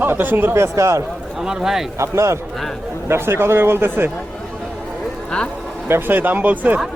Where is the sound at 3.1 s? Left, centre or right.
Right.